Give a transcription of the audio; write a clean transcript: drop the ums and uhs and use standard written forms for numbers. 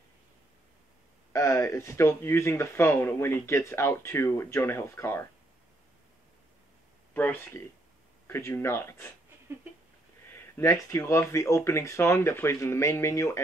Is still using the phone when he gets out to Jonah Hill's car. Broski, could you not? Next, he loves the opening song that plays in the main menu.